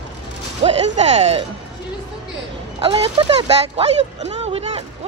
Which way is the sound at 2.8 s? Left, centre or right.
Centre.